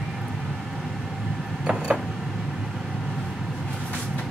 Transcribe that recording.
(no speech)